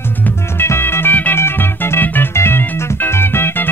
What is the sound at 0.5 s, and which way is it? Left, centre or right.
Music, left.